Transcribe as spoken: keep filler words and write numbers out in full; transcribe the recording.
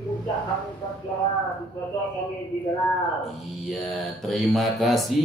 Puncak kami bersuara, di pelosok kami didengar. Iya, terima kasih.